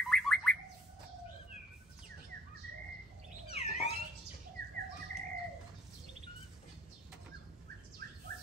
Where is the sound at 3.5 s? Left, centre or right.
Centre.